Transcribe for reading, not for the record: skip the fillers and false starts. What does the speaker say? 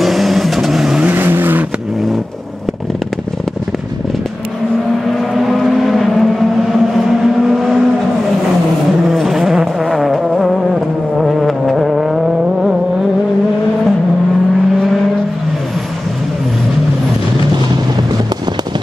(no speech)